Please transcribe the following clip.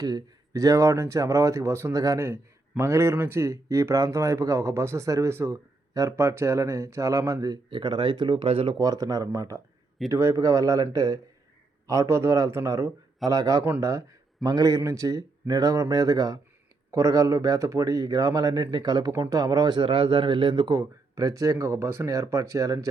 విజయవాడ నుంచి అమరావతికి బస్సు ఉంది, కానీ మంగళగిరి నుంచి ఈ ప్రాంతం వైపుగా ఒక బస్సు సర్వీసు ఏర్పాటు చేయాలని చాలామంది ఇక్కడ రైతులు, ప్రజలు కోరుతున్నారన్నమాట. ఇటువైపుగా వెళ్ళాలంటే ఆటో ద్వారా వెళ్తున్నారు. అలా కాకుండా మంగళగిరి నుంచి నిడమర్రు మీదుగా కురగల్లు, బేతపూడి ఈ గ్రామాలన్నింటినీ కలుపుకుంటూ అమరావతి రాజధాని వెళ్ళేందుకు ప్రత్యేకంగా ఒక బస్సును ఏర్పాటు చేయాలని.